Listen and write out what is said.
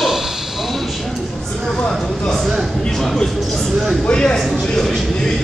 Боязнь.